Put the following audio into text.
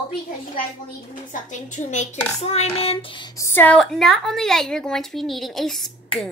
Because you guys will need something to make your slime in. So not only that, you're going to be needing a spoon.